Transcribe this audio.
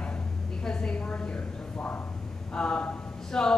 Because they were here to farm. So.